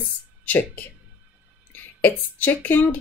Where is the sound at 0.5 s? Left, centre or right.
Left.